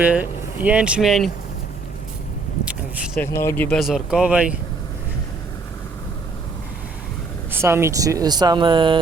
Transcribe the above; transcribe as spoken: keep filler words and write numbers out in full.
Jęczmień w technologii bezorkowej. Sami, sam.